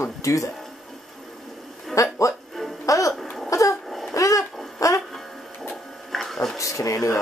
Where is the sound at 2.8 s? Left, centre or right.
Left.